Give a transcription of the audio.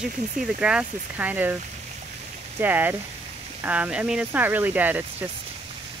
You can see the grass is kind of dead. I mean, it's not really dead, it's just